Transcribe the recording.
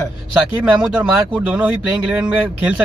साकिब महमूद और Mark Wood दोनों ही playing 11 में खेल सकते।